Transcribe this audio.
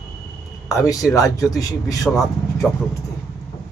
আমি শ্রী রাজজ্যোতিষী বিশ্বনাথ চক্রবর্তী।